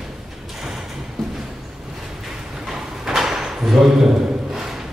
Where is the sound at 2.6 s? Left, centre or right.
Centre.